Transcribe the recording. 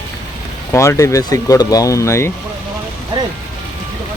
Quality basic కూడా బాగున్నాయి.